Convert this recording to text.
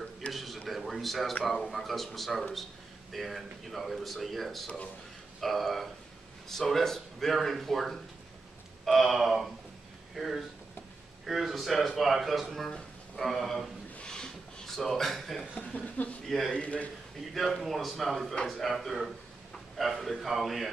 Issues today? Were you satisfied with my customer service? Then, you know, they would say yes. So that's very important. Here's a satisfied customer. So yeah, you definitely want a smiley face after they call in.